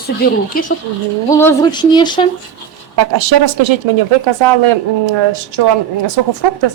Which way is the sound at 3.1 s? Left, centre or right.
Right.